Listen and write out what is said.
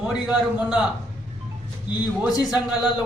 మోడీ గారు మొన్న ఈ ఓసీ సంఘాలలో.